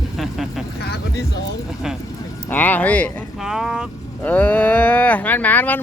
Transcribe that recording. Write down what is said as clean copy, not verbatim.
ขาคนที่สอง พี่ ขอบคุณครับ เออ มันมันมัน